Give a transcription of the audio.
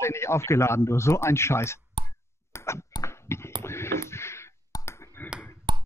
Nicht aufgeladen, du, so ein Scheiß.